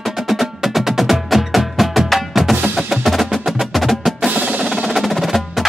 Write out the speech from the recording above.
(no speech)